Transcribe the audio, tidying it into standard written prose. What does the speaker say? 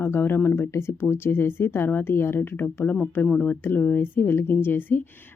గౌరమ్మను పెట్టేసి పూజ చేసేసి తర్వాత ఈ అరటి డొప్పలో 33 ఒత్తులు వేసి వెలిగించేసి.